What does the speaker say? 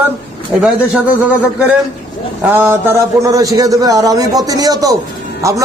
এই ভাইদের সাথে যোগাযোগ করেন, তারা পুনরায় শিখিয়ে দেবে। আর আমি প্রতিনিয়ত আপনার।